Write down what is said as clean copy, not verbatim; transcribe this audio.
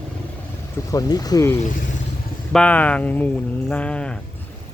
ทุกคนนี่คือ บางมูลนาค